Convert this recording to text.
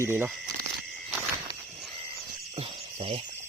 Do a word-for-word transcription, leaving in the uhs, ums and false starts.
นี่เนาะ ใส่